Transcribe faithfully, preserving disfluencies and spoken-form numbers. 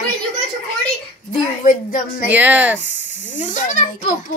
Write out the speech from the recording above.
Wait, you guys recording? The Widowmaker. Yes.